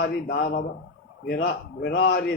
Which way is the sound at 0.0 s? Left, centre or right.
Left.